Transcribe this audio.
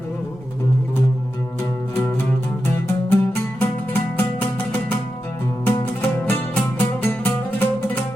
(no speech)